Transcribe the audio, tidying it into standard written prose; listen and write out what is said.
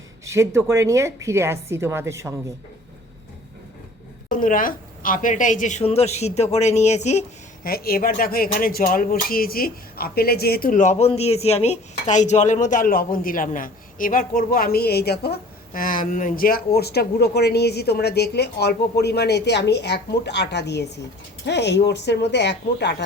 সেদ্ধ করে নিয়ে ফিরে আসছি তোমাদের সঙ্গে। বন্ধুরা, আপেলটা এই যে সুন্দর সিদ্ধ করে নিয়েছি। হ্যাঁ, এবার দেখো এখানে জল বসিয়েছি। আপেলে যেহেতু লবণ দিয়েছি আমি, তাই জলের মধ্যে আর লবণ দিলাম না। এবার করব আমি এই দেখো যে ওটসটা গুঁড়ো করে নিয়েছি, তোমরা দেখলে অল্প পরিমাণে এতে আমি এক মুঠ আটা দিয়েছি। হ্যাঁ, এই ওটসের মধ্যে এক মুঠ আটা।